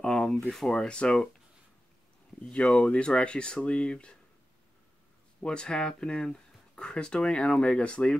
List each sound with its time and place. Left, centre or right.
0.0 s a sound: centre
0.5 s speech: centre
0.7 s speech: centre
2.4 s speech: centre
5.4 s speech: centre